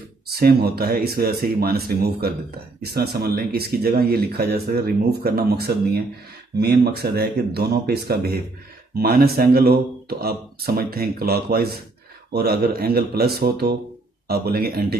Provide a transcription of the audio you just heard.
Same होता है, इस वजह से ये माइनस रिमूव कर देता है। इस तरह समझ लें कि इसकी जगह ये लिखा जा सकता है, रिमूव करना मकसद नहीं है, मेन मकसद है कि दोनों पे इसका behave. Minus angle हो तो आप समझते हैं क्लॉकवाइज, और अगर एंगल प्लस हो तो आप बोलेंगे एंटी।